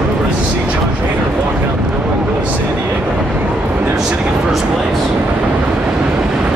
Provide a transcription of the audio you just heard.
Brewers to see Josh Hader walk out the door and go to San Diego. And they're sitting in first place.